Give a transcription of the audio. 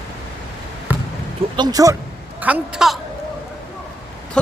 조동철 강타.